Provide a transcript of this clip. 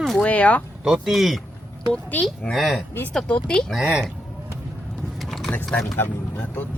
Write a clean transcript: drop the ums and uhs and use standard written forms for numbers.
뭐예요? 또띠. 또띠? 네. 미스터 또띠? 네. Next time coming. 또띠.